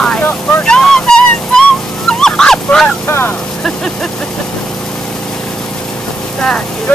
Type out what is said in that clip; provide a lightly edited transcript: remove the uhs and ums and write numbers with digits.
First time. That is.